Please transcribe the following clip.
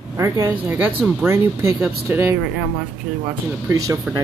Alright guys, I got some brand new pickups today. Right now I'm actually watching the pre-show for